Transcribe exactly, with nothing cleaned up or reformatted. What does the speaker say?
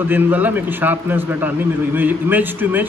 దీనివల్ల మీకు షార్ప్నెస్ గట్రా అన్ని మీరు image image to image.